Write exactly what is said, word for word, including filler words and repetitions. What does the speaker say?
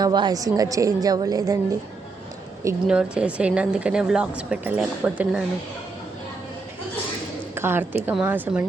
నా వాయిస్ ఇంకా చేంజ్ అవ్వలేదండి, ఇగ్నోర్ చేసేయండి. అందుకనే వ్లాగ్స్ పెట్టలేకపోతున్నాను. కార్తీక మాసం.